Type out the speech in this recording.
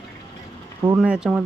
पूर्ण याच्यामध्ये.